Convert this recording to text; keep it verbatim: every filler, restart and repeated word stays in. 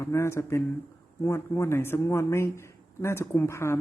น่าจะเป็นงวดงวดไหนสักงวดไม่น่าจะกุมภา